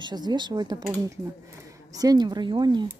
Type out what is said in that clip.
Еще взвешивать дополнительно. Все они в районе.